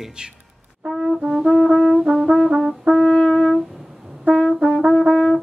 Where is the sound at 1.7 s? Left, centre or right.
Centre.